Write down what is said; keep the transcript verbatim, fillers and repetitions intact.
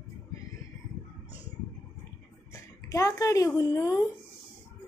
क्या कर रही हो गुन्नू?